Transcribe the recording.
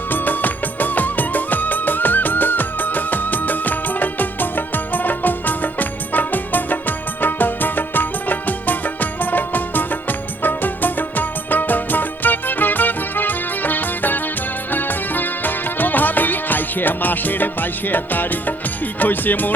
ও ভাবি, আইসে মাসের 22 তারিখ ঠিক হইছে মোর।